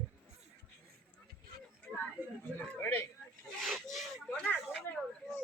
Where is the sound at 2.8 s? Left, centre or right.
Left.